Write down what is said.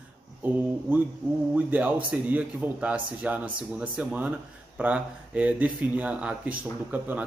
O ideal seria que voltasse já na segunda semana para definir a questão do campeonato.